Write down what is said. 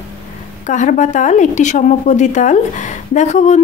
কাহারবা তাল একটি সমপদী তাল। দেখো।